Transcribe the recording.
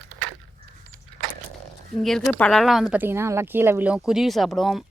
இங்கே இருக்கிற பழம்லாம் வந்து பார்த்திங்கன்னா நல்லா கீழே விழும், குருவி சாப்பிடும்.